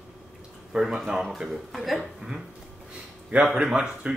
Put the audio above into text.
Pretty much. No, I'm okay with it. You're good? Mm-hmm. Yeah, pretty much 2